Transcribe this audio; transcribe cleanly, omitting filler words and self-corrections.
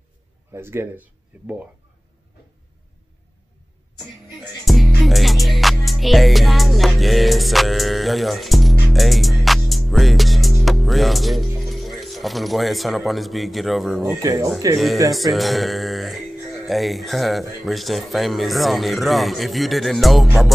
Let's get it, your boy. Hey, hey, yes, sir. Yeah, yeah. Hey, rich, rich. I'm gonna go ahead and turn up on this beat, get it over real quick. Okay, yes, sir. Hey, rich and famous in it, bitch. If you didn't know, my bro.